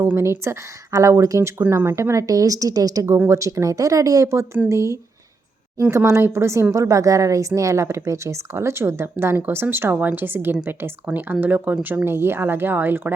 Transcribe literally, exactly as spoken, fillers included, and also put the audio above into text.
Two minutes అలా ఉడికించుకున్నామంటే మన tasty tasty గోంగూర chicken అయితే రెడీ అయిపోతుంది. ఇంకా మనం ఇప్పుడు సింపుల్ బగారా రైస్ని ఎలా ప్రిపేర్ చేసుకోవాలో చూద్దాం. దానికోసం స్టవ్ ఆన్ చేసి గిన్నె పెట్టేసుకొని అందులో కొంచెం నెయ్యి అలాగే ఆయిల్ కూడా.